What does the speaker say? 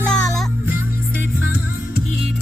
ได้แล้ว